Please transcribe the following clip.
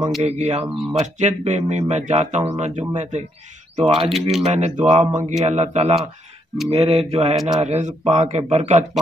मांगेगी। हम मस्जिद पे भी मैं जाता हूँ ना जुम्मे थे, तो आज भी मैंने दुआ मांगी, अल्लाह ताला मेरे जो है ना रिज़्क पा के बरकत।